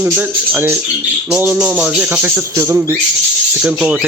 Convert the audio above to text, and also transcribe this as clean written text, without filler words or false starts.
De hani ne olur ne olmaz diye kafeste tutuyordum. Bir sıkıntı olur.